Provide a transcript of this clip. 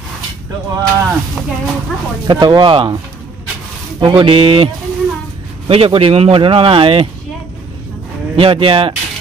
Cái tổ à, cô đi bây giờ cô đi mua cho nó mà giờ thì.